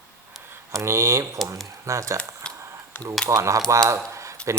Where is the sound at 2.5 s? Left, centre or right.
Centre.